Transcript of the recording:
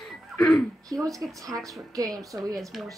He always gets hacks for games, so he has more.